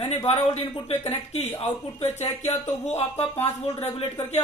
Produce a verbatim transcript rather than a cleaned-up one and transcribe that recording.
मैंने बारह volt input पे कनेक्ट की, आउटपुट पे चेक किया तो वो आपका पांच वोल्ट रेगुलेट करके।